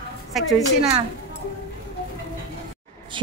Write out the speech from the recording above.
食住先啦。